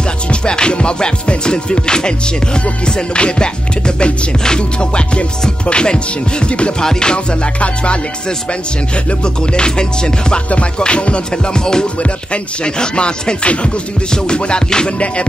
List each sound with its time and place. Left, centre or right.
0.3 s music: left
6.8 s music: left
7.6 s music: left
11.5 s music: left
12.0 s music: left